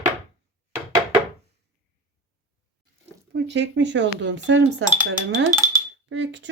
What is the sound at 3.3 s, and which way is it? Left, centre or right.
Speech, right.